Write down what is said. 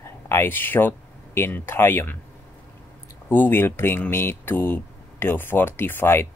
I shout in triumph. Who will bring me to the fortified